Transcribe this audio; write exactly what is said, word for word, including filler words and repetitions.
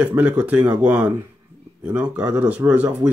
Left my little thing I go on, you know, because those words of wisdom.